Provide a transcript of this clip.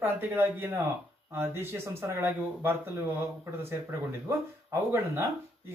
ಪ್ರಾಂತ್ಯಗಳಾಗಿ ಏನು ದೇಶೀಯ ಸಂಸ್ಥಾನಗಳಾಗಿ ಭಾರತದಲ್ಲಿ ಒಕ್ಕೂಟದ ಸೇರ್ಪಡೆಗೊಂಡಿದ್ವು, ಅವುಗಳನ್ನ.